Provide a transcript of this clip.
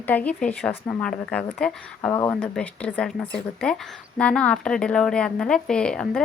ನೀಟಾಗಿ ಫೇಸ್ ವಾಶ್ನ ಮಾಡಬೇಕಾಗುತ್ತೆ. ಆವಾಗ ಒಂದು ಬೆಸ್ಟ್ ರಿಸಲ್ಟ್ನ ಸಿಗುತ್ತೆ. ನಾನು ಆಫ್ಟರ್ ಡೆಲಿವರಿ ಆದಮೇಲೆ ಅಂದರೆ.